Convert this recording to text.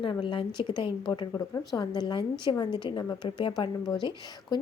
நம்ம லஞ்சுக்கு தான் இம்பார்ட்டன்ட் கொடுக்குறோம். ஸோ அந்த லஞ்சு வந்துட்டு நம்ம ப்ரிப்பேர் பண்ணும்போதே கொஞ்சம்.